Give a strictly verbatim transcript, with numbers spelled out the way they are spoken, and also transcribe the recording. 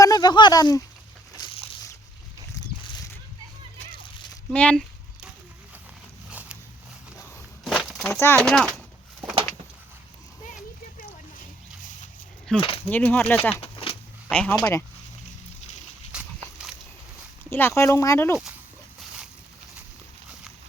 นุ่ยไปฮอดอัน แมน ไปจ้าพี่น้อง นู่นยายนุ่ยฮอดแล้วจ้า ไปเฮาไปเนี่ย อีหลาค่อยลงมาเด้อลูก